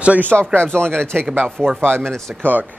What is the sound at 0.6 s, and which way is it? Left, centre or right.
Speech, left.